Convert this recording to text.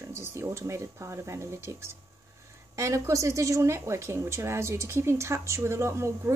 Is the automated part of analytics. And of course there's digital networking, which allows you to keep in touch with a lot more groups.